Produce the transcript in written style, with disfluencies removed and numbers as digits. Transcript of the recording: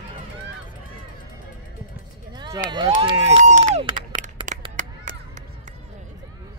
Good job, Mercy.